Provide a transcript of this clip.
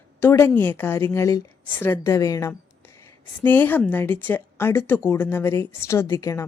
തുടങ്ങിയ കാര്യങ്ങളിൽ ശ്രദ്ധ വേണം. സ്നേഹം നടിച്ച് അടുത്തുകൂടുന്നവരെ ശ്രദ്ധിക്കണം.